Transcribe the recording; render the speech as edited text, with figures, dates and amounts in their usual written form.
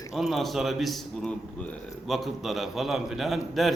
Ondan sonra biz bunu vakıflara falan filan.